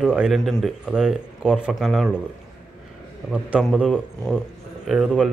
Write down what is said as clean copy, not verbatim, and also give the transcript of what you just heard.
ഒരു ഐലൻഡ് ഉണ്ട്, അത് കോർഫക്കാനിലാണുള്ളത്. 10, 50, 70 കൊല്ലം.